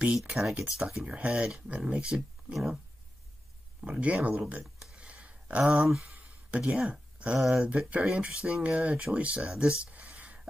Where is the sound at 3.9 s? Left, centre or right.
Right.